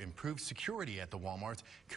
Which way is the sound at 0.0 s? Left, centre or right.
Centre.